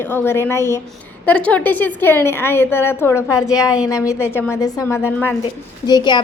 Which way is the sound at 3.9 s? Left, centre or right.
Centre.